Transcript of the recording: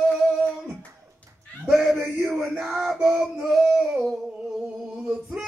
Baby, you and I both know the thrill.